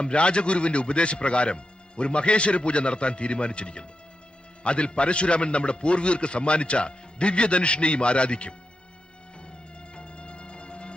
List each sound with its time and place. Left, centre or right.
0.0 s a man's voice: left
9.9 s music: left